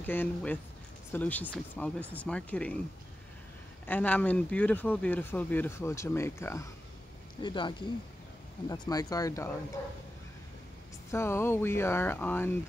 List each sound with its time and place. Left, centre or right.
0.0 s speech: centre
3.8 s speech: centre
11.1 s speech: centre